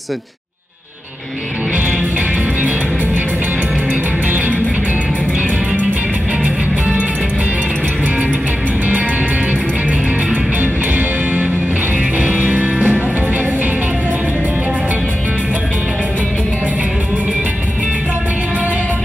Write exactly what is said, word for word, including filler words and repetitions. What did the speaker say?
Interessante.